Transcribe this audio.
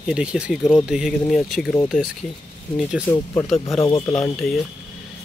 ये देखिए इसकी ग्रोथ देखिए कितनी अच्छी ग्रोथ है इसकी, नीचे से ऊपर तक भरा हुआ प्लांट है ये।